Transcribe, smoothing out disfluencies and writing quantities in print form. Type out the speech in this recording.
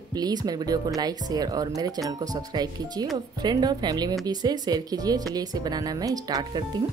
Please मेरे video को like, share और मेरे चैनल को सब्सक्राइब कीजिए और फ्रेंड और फैमिली में भी इसे शेयर कीजिए। चलिए इसे बनाना मैं स्टार्ट करती हूँ।